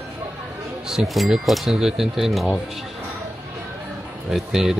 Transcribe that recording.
5.489. Aí tem ele.